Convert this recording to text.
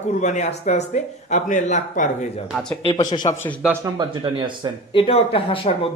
কুরবানি আস্তে আস্তে আপনি লাখ পার হয়ে যাবে। আচ্ছা, এই পাশে সবশেষ 10 নম্বর যেটা নিয়ে আসছেন, এটাও একটা হাসার মধ্যে।